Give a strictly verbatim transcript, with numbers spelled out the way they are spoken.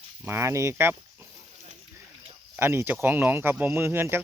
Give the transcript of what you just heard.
มานี่ครับ อันนี้เจ้าของหนองครับบ่มือเฮือนจัก